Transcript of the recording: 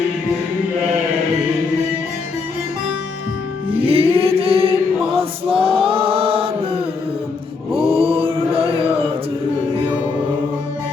Yiğidim aslanım burada yatıyor.